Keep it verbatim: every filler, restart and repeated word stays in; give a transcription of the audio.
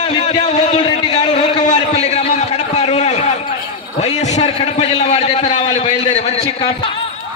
విద్యా ఓబుల్ రెడ్డి గారు, రూకవారిపల్లి గ్రామం, కడప రూరల్, వైఎస్ఆర్ కడప జిల్లా వారి జత రావాలి బయలుదేరి. మంచి కాప.